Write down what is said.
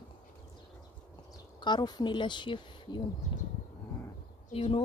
Karuf nila chef yun. Ayun.